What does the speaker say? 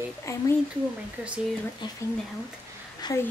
I might do a Minecraft series when I find out how to